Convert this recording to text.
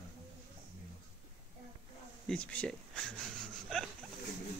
Hiçbir şey.